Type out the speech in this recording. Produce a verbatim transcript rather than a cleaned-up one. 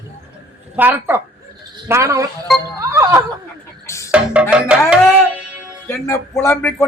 வரட்டும், நானும் நளினா, என்ன புலம்பிக்.